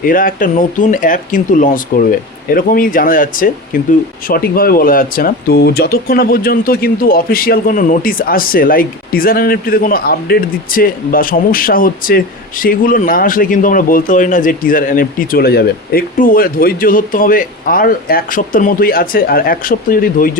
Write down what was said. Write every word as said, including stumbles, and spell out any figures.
এরা একটা নতুন অ্যাপ কিন্তু লঞ্চ করবে, এরকমই জানা যাচ্ছে, কিন্তু সঠিকভাবে বলা যাচ্ছে না। তো যতক্ষণ না পর্যন্ত কিন্তু অফিসিয়াল কোনো নোটিশ আসছে, লাইক টিজার এনএফটিতে কোনো আপডেট দিচ্ছে বা সমস্যা হচ্ছে, সেগুলো না আসলে কিন্তু আমরা বলতে পারি না যে টিজার এনএফটি চলে যাবে। একটু ধৈর্য ধরতে হবে, আর এক সপ্তাহের মতোই আছে। আর এক সপ্তাহ যদি ধৈর্য